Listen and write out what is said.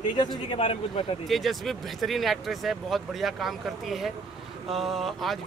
तेजस्वी जी के बारे में कुछ बता दीजिए। तेजस्वी बेहतरीन एक्ट्रेस है, बहुत बढ़िया काम करती है। आज।